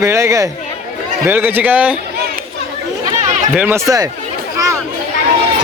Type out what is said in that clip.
भेळ आहे काय? भेळ कशी काय? भेळ मस्त आहे.